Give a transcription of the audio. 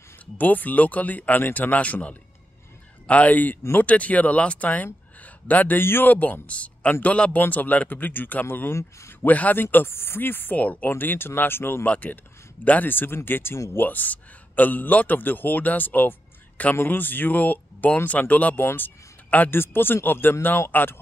both locally and internationally. I noted here the last time that the Eurobonds and dollar bonds of La République du Cameroun were having a free fall on the international market. That is even getting worse. A lot of the holders of Cameroon's Euro bonds and dollar bonds are disposing of them now at